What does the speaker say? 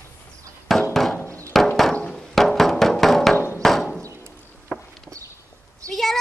Figyelj.